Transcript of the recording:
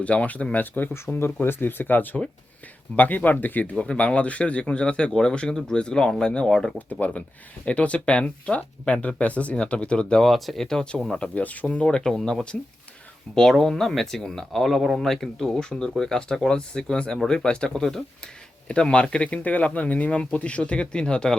জামার সাথে ম্যাচ করে খুব সুন্দর করে স্লিভসে কাজ হবে। বাকি পার্ট দেখিয়ে দিব। আপনি বাংলাদেশের যে কোনো জায়গা থেকে ঘরে বসে কিন্তু ড্রেসগুলো অনলাইনে অর্ডার করতে পারবেন। এটা হচ্ছে প্যান্টটা, প্যান্টের প্যাসেজ ইনারটা ভিতরে দেওয়া আছে। এটা হচ্ছে ওড়নাটা, বিয়ার সুন্দর একটা ওড়না পাচ্ছেন, বড় ওড়না, ম্যাচিং ওড়না, অল ওভার ওড়নায় কিন্তু সুন্দর করে কাজটা করা আছে, সিকোয়েন্স এমব্রয়ডারি। প্রাইসটা কত এটা? এটা মার্কেটে কিনতে গেলে আপনার মিনিমাম 2500 থেকে 3000 টাকা।